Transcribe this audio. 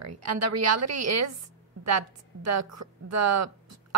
And the reality is that the